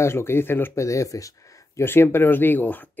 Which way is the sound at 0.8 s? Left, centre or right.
Left.